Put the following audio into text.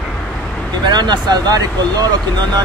Che verranno a salvare coloro che non hanno.